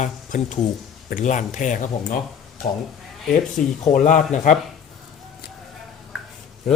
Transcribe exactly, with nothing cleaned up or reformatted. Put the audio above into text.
เพิ่นถูกเป็นล้านแท้ครับผมเนาะของ เอฟ ซี โคราชนะครับ